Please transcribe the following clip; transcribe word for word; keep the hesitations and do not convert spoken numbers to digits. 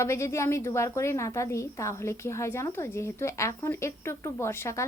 তবে যদি আমি দুবার করে নাতা দিই তাহলে কি হয় জানো তো, যেহেতু এখন একটু একটু বর্ষাকাল।